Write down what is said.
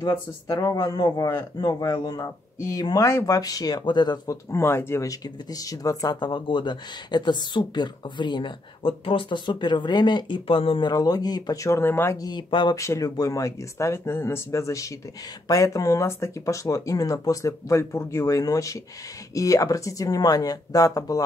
22-го новая луна. И май вообще, вот этот вот май, девочки, 2020 года, это супер время. Вот просто супер время и по нумерологии, и по черной магии, и по вообще любой магии. Ставить на себя защиты. Поэтому у нас таки пошло именно после Вальпургиевой ночи. И обратите внимание, дата была.